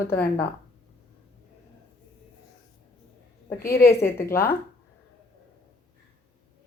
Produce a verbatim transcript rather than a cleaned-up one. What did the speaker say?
ஊற்ற வேண்டாம். இப்போ கீரையை சேர்த்துக்கலாம்.